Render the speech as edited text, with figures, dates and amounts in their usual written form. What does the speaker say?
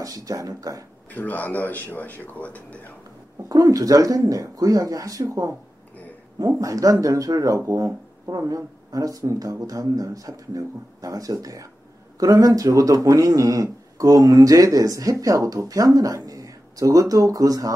아쉬워하시지 않을까요? 별로 안 아쉬워하실 것 같은데요. 그럼 더 잘 됐네요. 그 이야기 하시고 네. 뭐 말도 안 되는 소리라고 그러면 알았습니다 하고 다음날 사표 내고 나가셔도 돼요. 그러면 적어도 본인이 그 문제에 대해서 회피하고 도피한 건 아니에요. 적어도 그 상황.